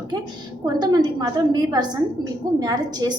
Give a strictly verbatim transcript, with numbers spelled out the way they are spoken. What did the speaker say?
Okay, కొంతమందికి మాత్రం మీ person మీకు మ్యారేజ్ చేసు.